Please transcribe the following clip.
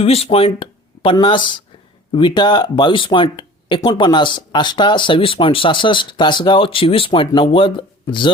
24.50, Vita 22.49, Ashta 26.66, Tasgaon 24.90,